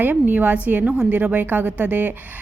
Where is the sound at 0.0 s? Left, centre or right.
Right.